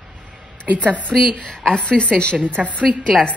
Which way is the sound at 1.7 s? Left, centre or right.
Left.